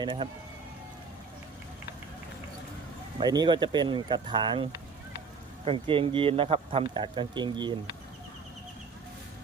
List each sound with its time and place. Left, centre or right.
0.0 s speech: centre
3.2 s speech: centre